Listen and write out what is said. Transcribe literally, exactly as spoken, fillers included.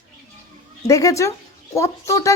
দেখেছো কতটা।